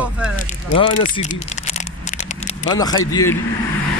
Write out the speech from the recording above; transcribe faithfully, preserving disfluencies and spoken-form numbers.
ها أنا سيدي، أنا خاي ديالي.